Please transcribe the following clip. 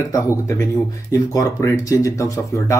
ಹೋಗುತ್ತೆ when you incorporate change in terms of your.